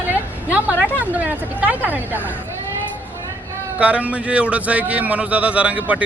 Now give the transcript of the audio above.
ह्या मराठा आंदोलनासाठी काय कारण आहे त्यामागे? कारण म्हणजे एवढंच आहे की मनोजदादा जरांगे पाटील.